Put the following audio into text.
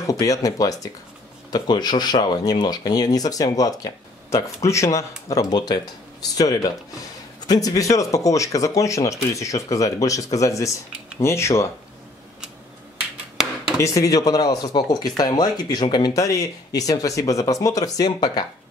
Приятный пластик. Такой шершавый немножко, не совсем гладкий. Так, включено, работает. Все, ребят. В принципе, все, распаковочка закончена. Что здесь еще сказать? Больше сказать здесь нечего. Если видео понравилось, распаковки, ставим лайки, пишем комментарии. И всем спасибо за просмотр. Всем пока!